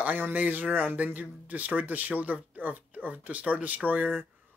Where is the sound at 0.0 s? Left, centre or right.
Right.